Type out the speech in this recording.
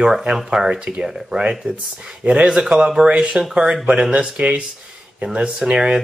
Your empire together, right? It is a collaboration card, but in this case, in this scenario,